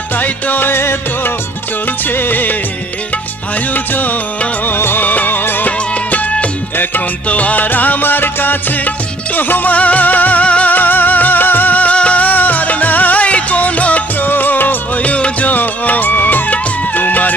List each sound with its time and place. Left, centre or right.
0.2 s music: left
3.9 s music: left
4.6 s music: left
5.9 s music: left